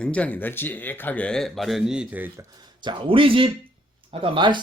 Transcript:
굉장히 널찍하게 마련이 되어 있다. 자, 우리 집 아까